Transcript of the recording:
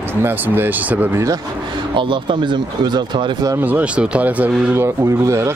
Mevsim değişi sebebiyle. Allah'tan bizim özel tariflerimiz var. İşte o tarifleri uygulayarak.